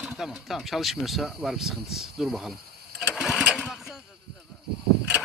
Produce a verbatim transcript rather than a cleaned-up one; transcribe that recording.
Tamam tamam, çalışmıyorsa var bir sıkıntısı. Dur bakalım. Baksanıza.